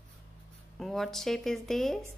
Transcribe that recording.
What shape is this?